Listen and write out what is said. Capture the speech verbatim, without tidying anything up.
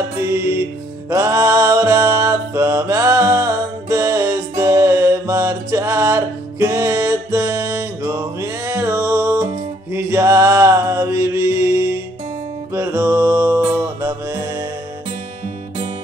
Ti. Abrázame antes de marchar, que tengo miedo y ya viví. Perdóname.